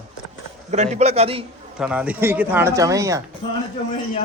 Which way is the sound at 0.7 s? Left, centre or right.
Right.